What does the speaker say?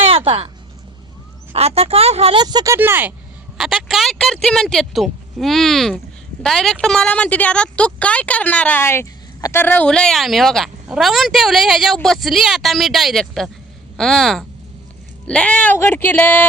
आता. आता काय हालत सकट नाही. आता काय करते म्हणते तू. डायरेक्ट मला म्हणते ती, आता तू काय करणार आहे? आता रवलंय आम्ही, हो का, रवून ठेवलंय, ह्याच्यावर बसली आता मी डायरेक्ट. हां, लय अवघड केलं.